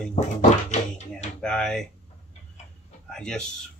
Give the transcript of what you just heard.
Human being. And I just